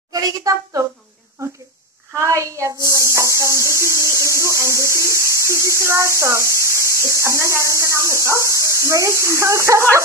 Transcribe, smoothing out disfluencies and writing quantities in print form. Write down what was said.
करेगी तब तो। Okay. Hi everyone, welcome. This is me Indu and this is Shrutish Srivastava. अपना channel का नाम बताओ। मेरे चैनल का।